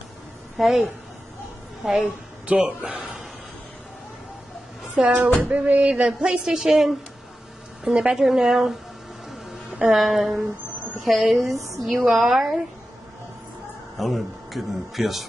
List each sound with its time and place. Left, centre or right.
0.6 s speech: centre
2.0 s speech: right
4.9 s speech: right
5.4 s speech: right; by 7.0 s centre
7.8 s speech: centre
9.9 s a woman's voice: centre
13.9 s speech: centre